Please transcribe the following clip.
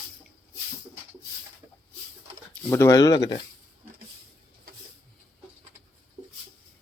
બધું વાયરું લાગે.